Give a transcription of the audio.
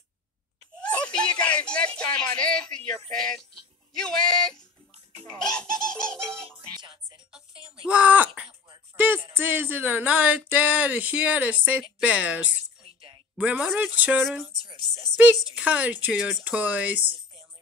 I'll see you guys next time on Ants in Your Pants. You ants! Oh. What? This is another day here to save bears. Remember, children, be kind to your toys.